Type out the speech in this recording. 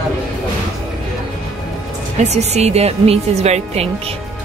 As you see, the meat is very pink.